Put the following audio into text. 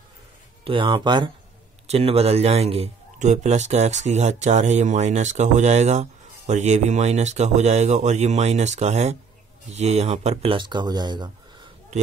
तो यहाँ पर चिन्ह बदल जाएंगे। जो प्लस का x की घात 4 है ये माइनस का हो जाएगा और ये भी माइनस का हो जाएगा और ये माइनस का है ये यहाँ पर प्लस का हो जाएगा। तो।